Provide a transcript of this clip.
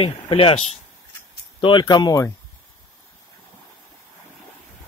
Пляж. Только мой.